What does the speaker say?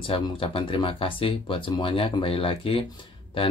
Saya mengucapkan terima kasih buat semuanya kembali lagi. Dan